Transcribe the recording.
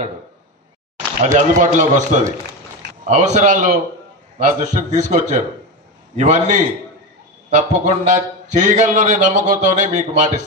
అది అందుబాటులోకి వస్తుంది. అవసరాలు నా దృష్టికి తీసుకొచ్చారు. ఇవన్నీ తప్పకుండా చేయగలననే నమ్మకంతోనే మీకు మాటిస్తాను.